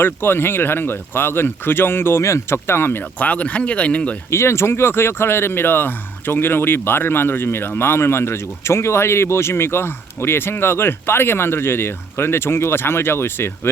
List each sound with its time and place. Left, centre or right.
0.0 s speech: left
2.2 s speech: left
3.0 s speech: left
4.3 s speech: left